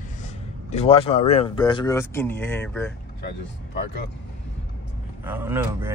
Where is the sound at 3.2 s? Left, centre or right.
Left.